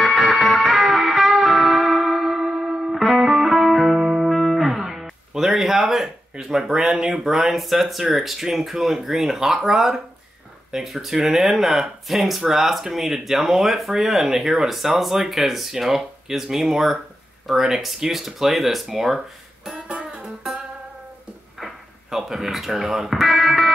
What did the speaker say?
Well, there you have it. Here's my brand new Brian Setzer Extreme Coolant Green Hot Rod. Thanks for tuning in. Thanks for asking me to demo it for you and to hear what it sounds like, because, you know, it gives me more, or an excuse to play this more. Help if it was turned on.